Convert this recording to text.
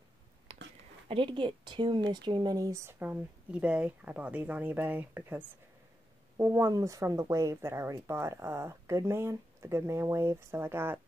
I did get two mystery minis from eBay. I bought these on eBay because, well, one was from the wave that I already bought, Goodman, the Goodman wave. So I got